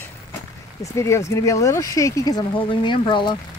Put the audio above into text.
This video is going to be a little shaky because I'm holding the umbrella.